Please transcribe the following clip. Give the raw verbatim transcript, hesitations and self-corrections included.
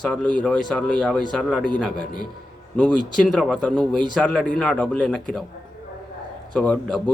సార్లు, ఇరవై సార్లు, యాభై సార్లు అడిగినా కానీ నువ్వు ఇచ్చిన తర్వాత నువ్వు వెయ్యి సార్లు అడిగినా ఆ డబ్బులు వెనక్కి రావు. సో డబ్బు.